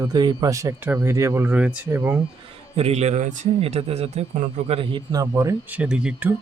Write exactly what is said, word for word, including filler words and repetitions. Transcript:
এই পাশে একটা ভেরিয়েবল রয়েছে এবং রিলে রয়েছে, এটাতে যাতে কোনো প্রকার হিট না পড়ে সেদিকে একটু।